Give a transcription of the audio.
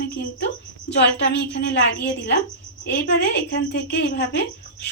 কিন্তু জলটা আমি এখানে লাগিয়ে দিলাম। এইবারে এখান থেকে এইভাবে।